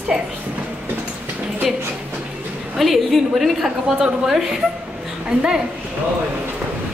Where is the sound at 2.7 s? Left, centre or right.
Centre.